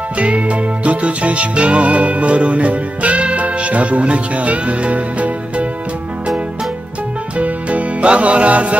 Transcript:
دو تا چشمام بارونه شبونه کرده. بهار از.